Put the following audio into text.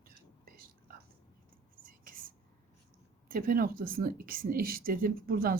4, 5, 6, 7, 8. Tepe noktasını ikisini eşitledim. Buradan.